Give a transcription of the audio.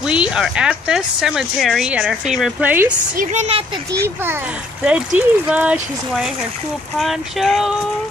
We are at the cemetery at our favorite place. Even at the Diva. The Diva. She's wearing her cool poncho.